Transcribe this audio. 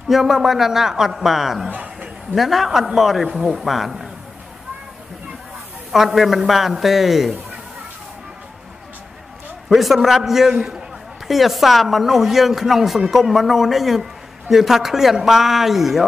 ញោមមើល បើអ្នកណាអត់បាន អ្នកណាអត់បរិភោគបាន អត់វាមិនបានទេ។ វាសម្រាប់យើងភាសាមនុស្សយើងក្នុងសង្គមមនុស្សនេះ យើងថាឃ្លានបាយ។